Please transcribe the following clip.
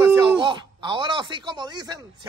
Se ahogó. Ahora sí, como dicen, se